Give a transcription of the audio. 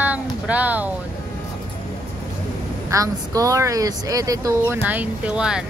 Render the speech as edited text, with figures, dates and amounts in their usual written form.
Brown. Ang score is 82-91.